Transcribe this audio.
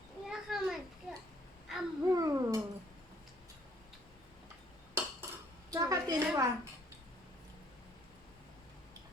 แล้วข้าวมันก็ อืม เจ้าข้าตีนดีกว่า